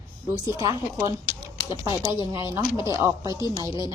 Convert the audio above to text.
ดูสิคะทุกคน จะไปได้ยังไงเนาะ ไม่ได้ออกไปที่ไหนเลยนะ